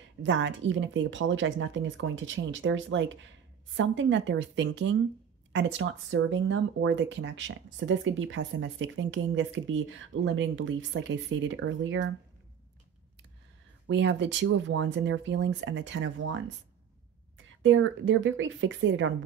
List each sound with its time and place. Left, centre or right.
0.2 s speech: right
13.8 s speech: right
17.6 s speech: right